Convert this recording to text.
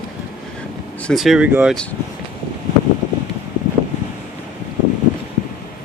Sincere regards.